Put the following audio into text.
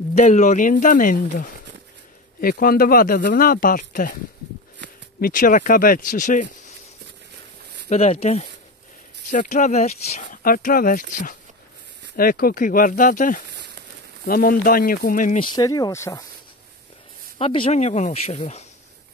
Dell'orientamento, e quando vado da una parte mi ci raccapezzo, sì, vedete? Si attraversa, attraversa. Ecco qui, guardate la montagna come è misteriosa, ma bisogna conoscerla.